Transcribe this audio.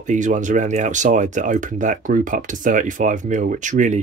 These ones around the outside that opened that group up to 35mm, which really